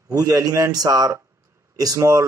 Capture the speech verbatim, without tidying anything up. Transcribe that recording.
whose elements are small.